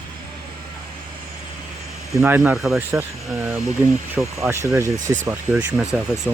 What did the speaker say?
Günaydın arkadaşlar. Bugün çok aşırı derecede sis var. Görüş mesafesi.